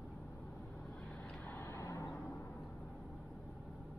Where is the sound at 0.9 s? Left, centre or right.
Centre.